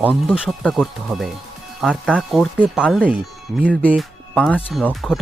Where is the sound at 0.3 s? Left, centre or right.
Centre.